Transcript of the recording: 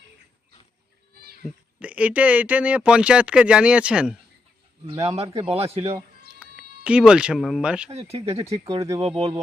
এটা এটা নিয়ে পঞ্চায়েতকে জানিয়েছেন? মেম্বারকে বলা ছিল। কি বলছে মেম্বার? আচ্ছা ঠিক আছে, ঠিক করে দেবো বলবো।